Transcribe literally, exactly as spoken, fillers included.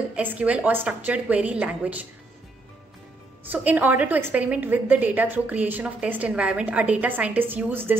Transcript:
S Q L or structured query language. So in order to experiment with the data through creation of test environment, our data scientists use this.